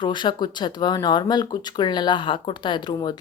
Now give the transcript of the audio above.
Crochet ಕುಚ್ಚು ಅಥವಾ normal ಕುಚ್ಚುಗಳನ್ನೆಲ್ಲ ಹಾಕ್ಕೊಡ್ತಾಯಿದ್ರು ಮೊದಲು.